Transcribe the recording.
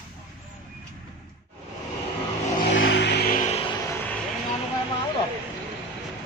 Anu kae mau lho.